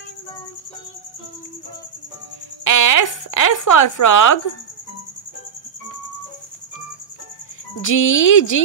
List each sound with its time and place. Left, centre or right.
2.6 s speech: left
7.8 s speech: left